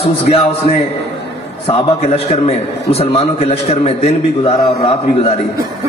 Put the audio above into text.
जासूस गया, उसने सहाबा के लश्कर में, मुसलमानों के लश्कर में दिन भी गुजारा और रात भी गुजारी।